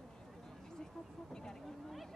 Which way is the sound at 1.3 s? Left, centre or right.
Centre.